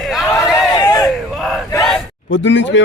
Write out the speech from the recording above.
పొద్దున్న నుంచి మేము.